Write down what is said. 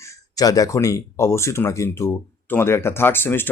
যা দেখোনি, অবশ্যই তোমরা কিন্তু তোমাদের একটা থার্ড সেমিস্টার।